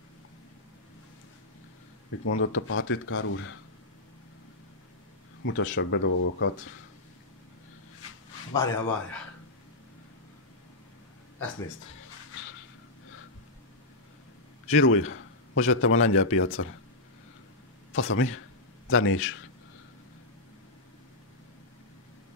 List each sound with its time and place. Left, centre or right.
2.2 s speech: left
5.4 s speech: left
8.5 s speech: centre
14.7 s a man's voice: left
17.9 s speech: left